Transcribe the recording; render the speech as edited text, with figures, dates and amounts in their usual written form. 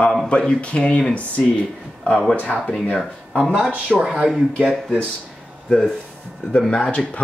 But you can't even see what's happening there. I'm not sure how you get this, the MagicPost.